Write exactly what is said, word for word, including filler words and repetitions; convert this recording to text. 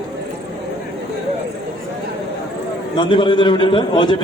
നന്ദി പറയുന്നതിന് വേണ്ടിയിട്ട് ഒ ജെ.